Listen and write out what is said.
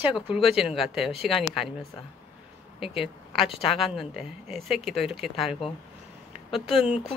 치아가 굵어지는 것 같아요. 시간이 가면서. 이렇게 아주 작았는데 새끼도 이렇게 달고 어떤.